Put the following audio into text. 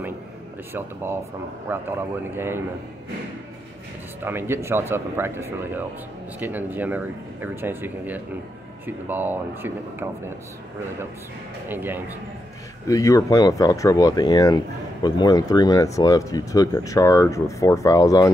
I mean, I just shot the ball from where I thought I would in the game, and just, I mean, getting shots up in practice really helps. Just getting in the gym every chance you can get and shooting the ball and shooting it with confidence really helps in games. You were playing with foul trouble at the end. With more than 3 minutes left, you took a charge with 4 fouls on.